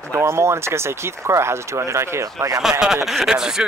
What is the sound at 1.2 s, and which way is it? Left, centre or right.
Speech, right.